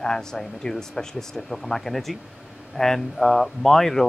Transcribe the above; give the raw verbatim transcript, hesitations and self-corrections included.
As a material specialist at Tokamak Energy, and uh, my role